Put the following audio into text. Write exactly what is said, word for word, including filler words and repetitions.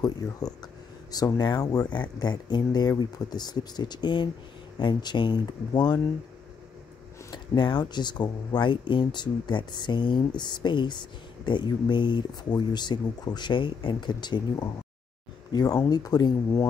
Put your hook. So now we're at that end there. We put the slip stitch in and chained one. Now just go right into that same space that you made for your single crochet and continue on. You're only putting one.